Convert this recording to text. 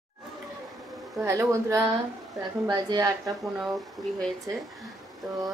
তো হ্যালো বন্ধুরা, তো এখন বাজে 8টা 15-20 হয়েছে। তো।